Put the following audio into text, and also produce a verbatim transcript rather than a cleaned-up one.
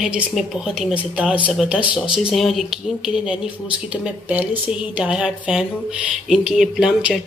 है जिसमें बहुत ही मज़ेदार ज़बरदस्त सॉसेज हैं और यकीन करें नैनी फूड्स की तो मैं पहले से ही die hard fan हूँ। इनकी ये प्लम चटनी।